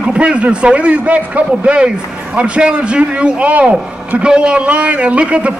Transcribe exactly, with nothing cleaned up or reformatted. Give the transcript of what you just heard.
Prisoners. So in these next couple days, I'm challenging you all to go online and look up the